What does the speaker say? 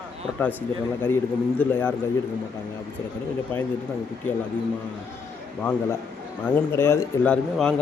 புரட்டாசிங்கிறதுனால கறி எடுக்க இந்துல யாரும் கறி எடுக்க மாட்டாங்க அப்படின்னு சொல்கிறக்காண்டி கொஞ்சம் பயந்துட்டு நாங்கள் குட்டிகள் அதிகமாக வாங்கலை. வாங்கன்னு கிடையாது, எல்லாருமே வாங்கலை.